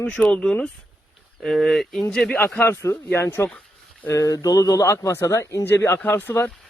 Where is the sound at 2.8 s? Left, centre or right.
Left.